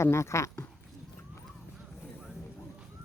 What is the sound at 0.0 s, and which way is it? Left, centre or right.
Speech, left.